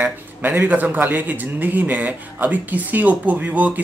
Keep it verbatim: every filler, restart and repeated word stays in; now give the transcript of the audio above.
मैंने भी कसम खा ली है कि जिंदगी में अभी किसी ओप्पो वीवो।